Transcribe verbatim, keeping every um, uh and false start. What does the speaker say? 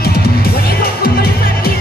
วันนี้ขอบคุณบริษัท